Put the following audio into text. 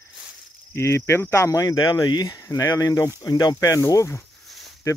E pelo tamanho dela aí, né, ela ainda é um pé novo. Teve